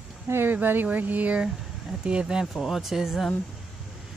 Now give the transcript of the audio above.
Hey everybody, we're here at the event for autism.